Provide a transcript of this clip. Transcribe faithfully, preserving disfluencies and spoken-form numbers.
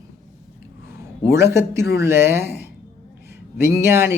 உலகத்திலுள்ள விஞ்ஞானி.